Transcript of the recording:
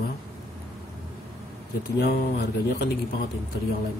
Jadinya harganya kan tinggi banget ini dari yang lain.